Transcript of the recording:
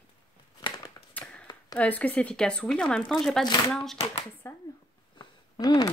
Est-ce que c'est efficace? Oui, en même temps, j'ai pas du linge qui est très sale.